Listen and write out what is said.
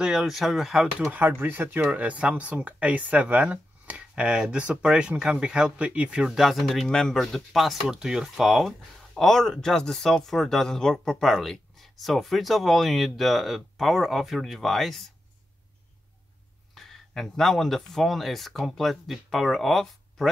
Today I will show you how to hard reset your Samsung A7. This operation can be helpful if you doesn't remember the password to your phone or just the software doesn't work properly. So first of all, you need the power off your device. And now when the phone is completely power off, press